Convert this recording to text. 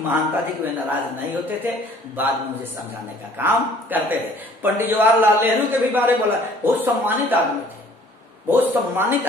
महानता थी कि वे नाराज नहीं होते थे, बाद में मुझे समझाने का काम करते थे। पंडित जवाहरलाल नेहरू के भी बारे में बोला, बहुत सम्मानित आदमी थे, बहुत सम्मानित।